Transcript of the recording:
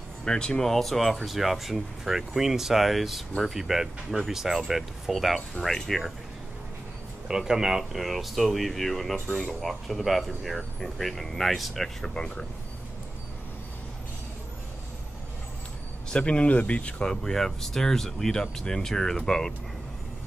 Maritimo also offers the option for a queen size Murphy style bed to fold out from right here. It'll come out and it'll still leave you enough room to walk to the bathroom here and create a nice extra bunk room. Stepping into the beach club, we have stairs that lead up to the interior of the boat.